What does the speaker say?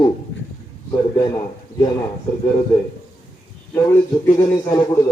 Sir द्या ना, घ्या ना सर, गरज आहे. त्यावेळी झुकेगा नाही साला कुठं?